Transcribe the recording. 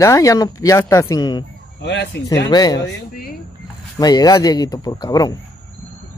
Ya no, ya está sin redes. Sí. Me llega Dieguito por cabrón.